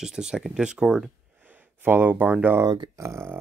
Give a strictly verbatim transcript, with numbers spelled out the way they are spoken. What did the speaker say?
Just a second Discord. Follow Barndog. Uh,